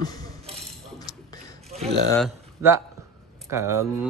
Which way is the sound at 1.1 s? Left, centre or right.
Centre.